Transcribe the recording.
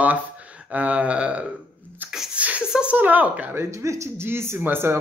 Sensacional, cara. É divertidíssima essa.